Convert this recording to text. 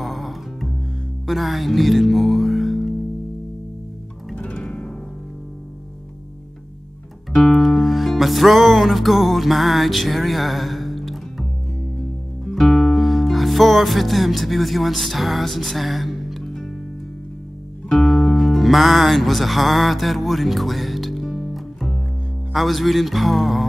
When I needed more. My throne of gold, my chariot, I forfeit them to be with you on stars and sand. Mine was a heart that wouldn't quit. I was reading Paul.